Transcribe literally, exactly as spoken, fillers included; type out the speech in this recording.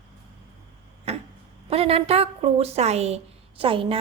อ่ะเพราะฉะนั้นถ้าครูใส่ใส่น้